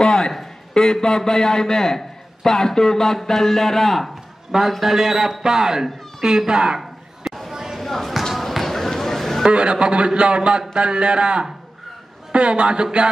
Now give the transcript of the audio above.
Point. Iba by Jaime. Pass to Magdalera. Magdalera foul. Tibang. Una pagbuslo, Magdalera. Pumasok yan.